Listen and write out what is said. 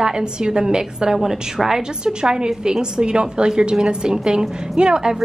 That into the mix that I want to try, just to try new things so you don't feel like you're doing the same thing, you know, every